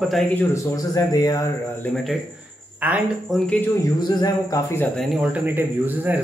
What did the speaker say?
पता है कि जो रिसोर्सेज हैं they are limited and उनके जो यूजेस हैं वो काफ़ी ज़्यादा है, यानी ऑल्टरनेटिव यूजेस हैं।